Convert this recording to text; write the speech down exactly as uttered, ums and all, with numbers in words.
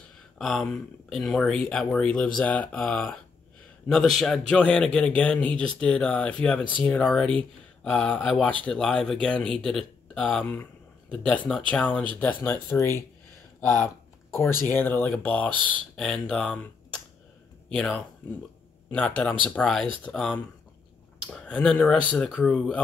Um, and where he at where he lives at. Uh, another shot, Joe Hannigan again. He just did. Uh, if you haven't seen it already, uh, I watched it live again. He did it, um, the Death Nut Challenge, the Death Nut three. Uh, of course, he handled it like a boss, and um, you know, not that I'm surprised. Um, and then the rest of the crew,